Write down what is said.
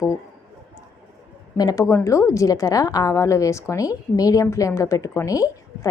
మినపగుండ్లు, జీలకర్ర, ఆవాలు వేసుకొని మీడియం ఫ్లేమ్లో పెట్టుకొని.